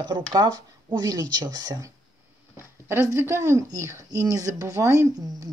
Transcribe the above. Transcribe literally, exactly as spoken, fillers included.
Рукав увеличился. Раздвигаем их и не забываем.